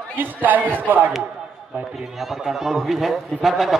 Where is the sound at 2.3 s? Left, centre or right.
Centre.